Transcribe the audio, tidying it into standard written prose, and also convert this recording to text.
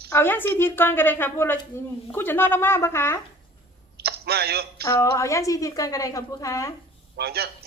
เอายันสี่ทิศก่อนก็ได้ค่ะปู่ แล้วครูจันทร์เรามาบ่คะ มาอยู่ เอายันสี่ทิศก่อนก็ได้ค่ะปู่คะ เอา